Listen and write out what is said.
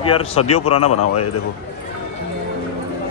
यार सदियों पुराना बना हुआ है ये देखो।